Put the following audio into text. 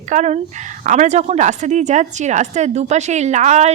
কারণ আমরা যখন রাস্তা দিয়ে যাচ্ছি, রাস্তার দুপাশে লাল।